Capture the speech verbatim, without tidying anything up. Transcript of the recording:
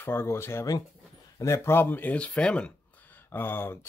Fargo is having, and that problem is famine. Uh,